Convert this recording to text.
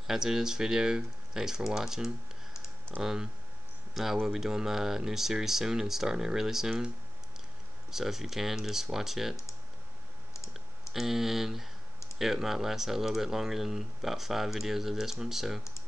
After this video, thanks for watching. I will be doing my new series soon and starting it really soon. So if you can, just watch it. And it might last a little bit longer than about 5 videos of this one, so.